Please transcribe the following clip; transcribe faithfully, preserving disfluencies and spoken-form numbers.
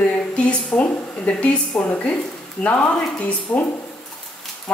Teaspoon, இந்த டீஸ்பூனுக்கு நாலு teaspoon.